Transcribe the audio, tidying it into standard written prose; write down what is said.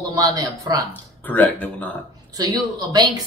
The money up front. Correct, they will not. So you, a bank.